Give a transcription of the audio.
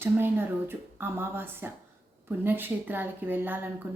ఇష్టమైన రోజు అమావాస్య. పుణ్యక్షేత్రాలకి వెళ్ళాలనుకున్న.